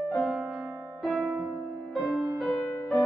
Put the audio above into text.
(no speech)